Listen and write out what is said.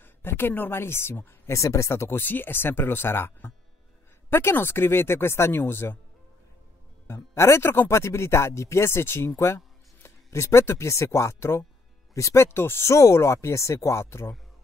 Perché è normalissimo, è sempre stato così e sempre lo sarà. Perché non scrivete questa news? La retrocompatibilità di PS5 rispetto a PS4, rispetto solo a PS4.